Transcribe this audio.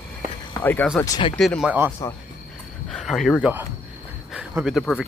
Alright guys, I checked it in my asana. Alright, here we go. I made the perfect.